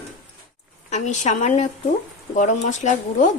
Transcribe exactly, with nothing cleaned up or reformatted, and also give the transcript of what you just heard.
আমি সামান্য একটু গরম মশলার গুঁড়ো।